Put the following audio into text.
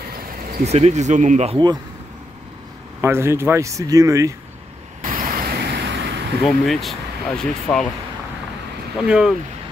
Não sei nem dizer o nome da rua, mas a gente vai seguindo aí. Igualmente a gente fala. Caminhando.